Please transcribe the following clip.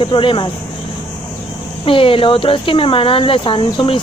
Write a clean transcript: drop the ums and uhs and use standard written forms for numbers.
Problemas. Lo otro es que mi hermana le están suministrando.